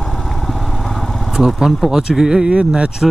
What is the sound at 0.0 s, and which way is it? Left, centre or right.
Vehicle, centre.